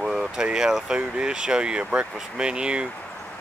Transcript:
We'll tell you how the food is, show you a breakfast menu.